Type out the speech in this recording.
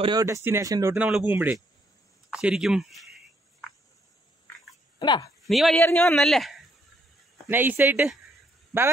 ഓരോ ഡെസ്റ്റിനേഷനിലോട്ട് നമ്മൾ പോകുമ്പോഴേ ശരിക്കും എന്താ നീ വഴി അറിഞ്ഞ് വന്നല്ലേ നൈസായിട്ട്.